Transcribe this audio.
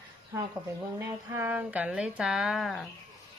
เฮาก็ไปเบิ่งแนวทางกันเลยจ้า